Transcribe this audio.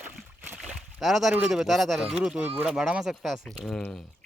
তাড়াতাড়ি উঠে দেবে, তাড়াতাড়ি, দ্রুত। ওই বুড়া বাড়া মাছ একটা আছে। হুম।